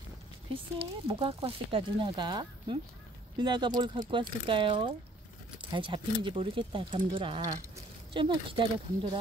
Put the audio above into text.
글쎄, 뭐 갖고 왔을까, 누나가? 응? 누나가 뭘 갖고 왔을까요? 잘 잡히는지 모르겠다, 감돌아. 좀만 기다려, 감돌아.